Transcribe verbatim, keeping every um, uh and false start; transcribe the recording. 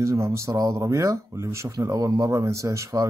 مع مستر عوض ربيع، واللي بيشوفني لأول مرة ما ينساش يفعل.